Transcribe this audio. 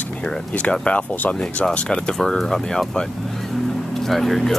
Can hear it. He's got baffles on the exhaust, got a diverter on the outpipe. All right, here he goes.